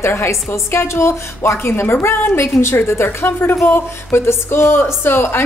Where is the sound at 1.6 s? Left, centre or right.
Left.